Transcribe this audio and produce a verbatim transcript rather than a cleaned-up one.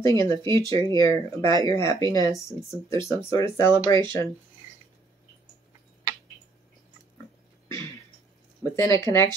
In the future here about your happiness, and some, there's some sort of celebration within a connection.